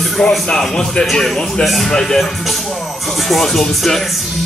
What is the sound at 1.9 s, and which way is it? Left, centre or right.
Music, centre.